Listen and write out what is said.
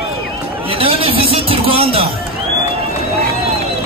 Iyi nayo ni Visit Rwanda.